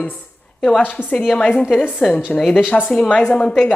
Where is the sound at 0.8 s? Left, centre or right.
Left.